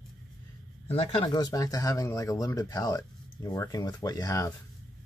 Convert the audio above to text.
And that kind of goes back to having like a limited palette. You're working with what you have.